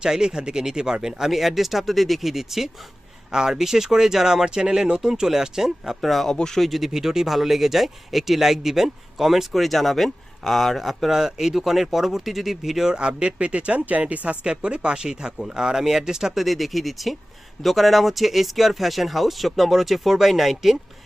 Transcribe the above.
চাইলে এখান থেকে নিতে পারবেন। আমি অ্যাড্রেসটা আপনাদের দেখিয়ে দিচ্ছি। আর বিশেষ করে যারা আমার চ্যানেলে নতুন চলে আসছেন, আপনারা অবশ্যই যদি ভিডিওটি ভালো লেগে যায় একটি লাইক দিবেন, কমেন্টস করে জানাবেন। আর আপনারা এই দোকানের পরবর্তী যদি ভিডিওর আপডেট পেতে চান, চ্যানেলটি সাবস্ক্রাইব করে পাশেই থাকুন। আর আমি অ্যাড্রেসটা আপনাদের দেখিয়ে দিচ্ছি। দোকানের নাম হচ্ছে SQR fashion house, shop number হচ্ছে 4/19।